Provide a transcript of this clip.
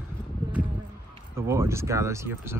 The water just gathers here for some